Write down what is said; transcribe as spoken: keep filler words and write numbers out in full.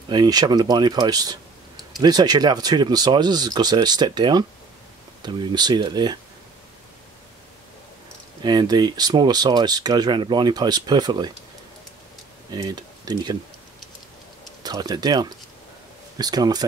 And you shove in the binding post. This actually allows for two different sizes because they're stepped down. So we can see that there. And the smaller size goes around the blinding post perfectly. And then you can tighten it down. This kind of thing.